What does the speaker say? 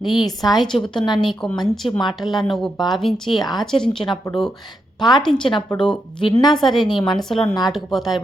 ఈ సాయి చెబుతున్న నీకు మంచి మాటల్లా నువ్వు భావించి ఆచరించినప్పుడు, పాటించినప్పుడు, విన్నా సరే నీ మనసులో నాటుకుపోతాయి.